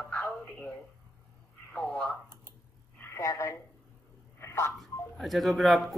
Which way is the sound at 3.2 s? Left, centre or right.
Left.